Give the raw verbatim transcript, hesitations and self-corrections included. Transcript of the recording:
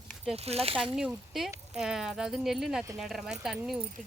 ஃபுல்லாக தண்ணி விட்டு, அதாவது நெல் நாற்று நடுற மாதிரி தண்ணி விட்டு.